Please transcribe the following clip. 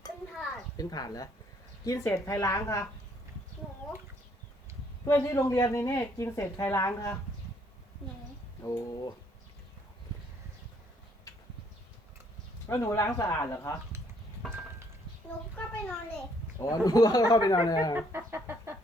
เป็นถาด เป็นถาดเหรอกินเสร็จใครล้างคะ หนู เพื่อนที่โรงเรียนนี่เนี่ยกินเสร็จใครล้างคะ หนู โอ้แล้วหนูล้างสะอาดเหรอคะ หนูก็ไปนอนเลย อ๋อหนูก็เข้าไปนอนเลยเหรอ